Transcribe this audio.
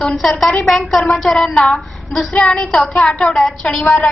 सरकारी बँक कर्मचाऱ्यांना दुसऱ्या आणि चौथ्या आठवड्यात शनिवार.